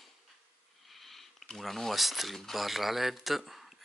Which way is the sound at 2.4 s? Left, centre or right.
Centre.